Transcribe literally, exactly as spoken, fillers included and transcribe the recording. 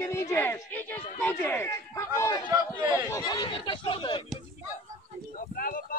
Idziesz! Idziesz! Idziesz! Oliwier na środek!